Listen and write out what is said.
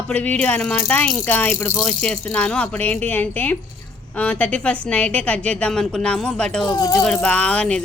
అప్పుడు వీడియో అనమాట. ఇంకా ఇప్పుడు పోస్ట్ చేస్తున్నాను. అప్పుడు ఏంటి అంటే 31st నైటే కట్ చేద్దాం అనుకున్నాము. బట్ బుజ్జిగడు బాగా.